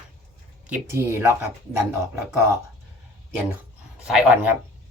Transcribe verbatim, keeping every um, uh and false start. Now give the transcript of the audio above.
กิฟที่ล็อกครับดันออกแล้วก็ เปลี่ยนสายอ่อนครับ